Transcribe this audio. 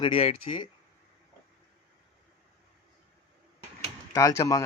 Ready ஆயிடுச்சு. தாளிச்ச மாங்காய்.